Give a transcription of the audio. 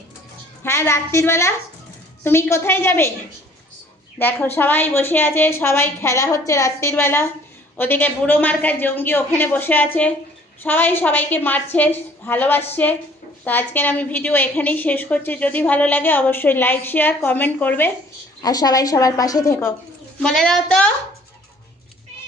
হ্যাঁ, রাত্রির বেলা তুমি কোথায় যাবে? দেখো সবাই বসে আছে, সবাই খেলা হচ্ছে রাত্রির বেলা। ওদিকে বুড়ো মার্কার জঙ্গি ওখানে বসে আছে, সবাই সবাইকে মারছে, ভালোবাসছে। তো আজকের আমি ভিডিও এখানেই শেষ করছি। যদি ভালো লাগে অবশ্যই like, share, comment করবে, আর সবাই সবার পাশে থেকো। বলে দাও তো।